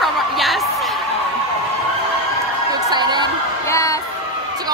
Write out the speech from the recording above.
Yes. You excited? Yes. To go.